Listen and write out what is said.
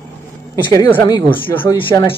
Mis queridos amigos, yo soy Shana.